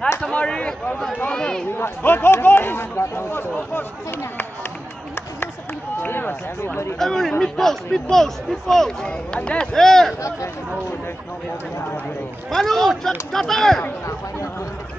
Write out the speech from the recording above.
Nice, Amari. Go, go, go! Everybody, mid post, mid post, mid post. There. Manu, cutter.